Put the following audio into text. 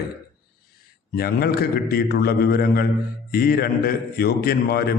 ഞങ്ങൾക്ക് കിട്ടിയിട്ടുള്ള വിവരങ്ങൾ ഈ രണ്ട് യോഗ്യന്മാരും.